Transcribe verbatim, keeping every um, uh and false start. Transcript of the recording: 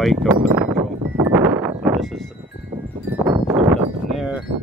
White, go for the neutral. So this is hooked up in there.